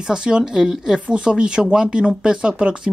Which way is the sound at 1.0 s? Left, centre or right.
Right.